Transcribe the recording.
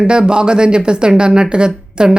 బాగోదని చెప్పేసి తిండి అన్నట్టుగా.